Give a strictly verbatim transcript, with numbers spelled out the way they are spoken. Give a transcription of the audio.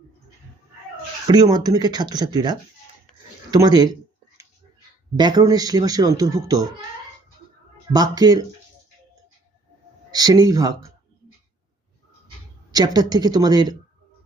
প্রিয় মাধ্যমিকের ছাত্রছাত্রীরা, তোমাদের ব্যাকরণের সিলেবাসের অন্তর্ভুক্ত বাক্যের শ্রেণীবিভাগ চ্যাপ্টার থেকে তোমাদের।